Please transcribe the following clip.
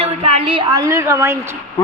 Allu Allu Ramanchi.